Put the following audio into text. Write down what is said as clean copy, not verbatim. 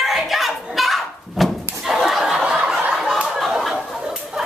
Here he comes! Ah!